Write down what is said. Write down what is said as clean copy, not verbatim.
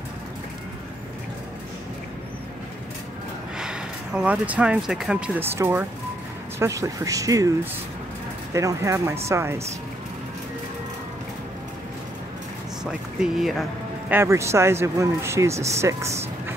A lot of times I come to the store, especially for shoes, they don't have my size. It's like the average size of women's shoes is 6.